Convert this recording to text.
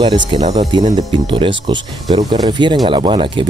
Lugares que nada tienen de pintorescos, pero que refieren a La Habana que